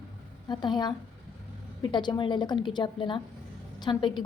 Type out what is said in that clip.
आता ह्या पिठाचे मळलेल्या कणकीचे आपल्याला छानपैकी.